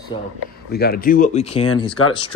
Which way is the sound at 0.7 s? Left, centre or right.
Left.